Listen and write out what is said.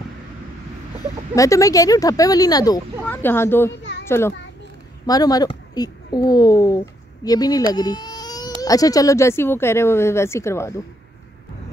मैं तुम्हें कह रही हूँ ठप्पे वाली ना दो। हाँ दो, चलो मारो मारो। ओ ये भी नहीं लग रही। अच्छा चलो जैसी वो कह रहे हो वैसी करवा दो।